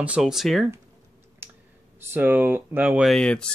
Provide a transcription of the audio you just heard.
Consoles here, so that way it's